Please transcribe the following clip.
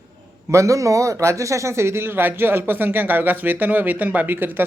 बंधूंनो, राज्य शासन सेवेतील राज्य अल्पसंख्याक आयोगास वेतन व वेतन बाबीकरिता.